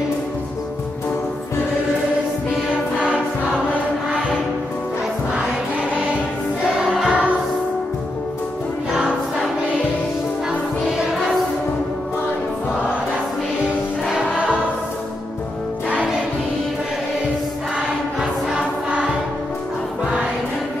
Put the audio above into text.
Flößt mir Vertrauen ein, treibst meine Ängste aus. Du glaubst an mich, traust mir was zu und forderst mich heraus. Deine Liebe ist ein Wasserfall auf meinem